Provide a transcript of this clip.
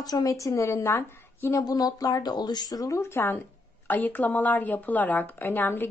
Tiyatro metinlerinden yine bu notlarda oluşturulurken ayıklamalar yapılarak önemli.